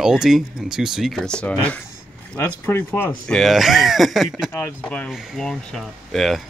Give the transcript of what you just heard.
Ulti and 2 secrets. So that's pretty plus. Yeah. Beat the odds by a long shot. Yeah.